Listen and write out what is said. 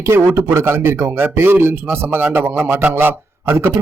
ஓட்டு போட கிளம்பி இருக்கவங்க பேர் இல்லைன்னு சொன்னா செம்ம காண்டாவாங்களா மாட்டாங்களா? அதுக்கப்புறம்.